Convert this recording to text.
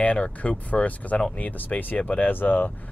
Or coop first because I don't need the space yet, but as a